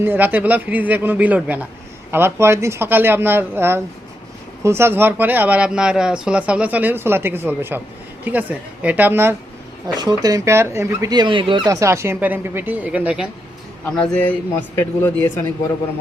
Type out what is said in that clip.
রাতের বেলা ফ্রিজে কোনো বিল উঠবে না। আবার পরের দিন সকালে আপনার ফুল চার্জ হওয়ার পরে আবার আপনার সোলার সাপ্লাই চলে, সোলার থেকে চলবে সব, ঠিক আছে। এটা আপনার 70 এম্পিয়ার এমপিপিটি এবং এগুলোতে আছে 80 এম্পিয়ার এমপিপিটি। এখানে দেখেন আমরা যে মসফেটগুলো দিয়েছি, অনেক বড় বড়।